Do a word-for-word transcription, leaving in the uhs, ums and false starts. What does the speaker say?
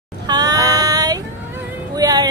Hi! We are